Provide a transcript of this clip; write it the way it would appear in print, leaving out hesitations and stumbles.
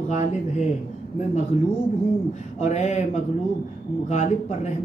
गालिब है, मैं मगलूब हूँ, और ए मगलूब गालिब पर रहम।